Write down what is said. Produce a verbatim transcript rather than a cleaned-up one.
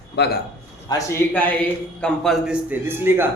बघा, अशी ही काय कंपास दिसते, दिसली का?